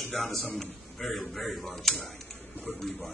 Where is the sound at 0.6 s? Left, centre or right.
Centre.